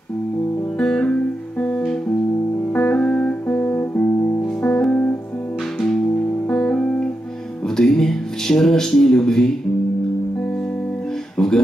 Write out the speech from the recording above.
В дыме вчерашней любви. В